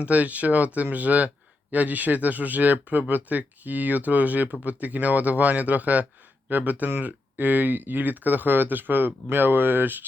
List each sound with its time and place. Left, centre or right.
0.0 s speech: right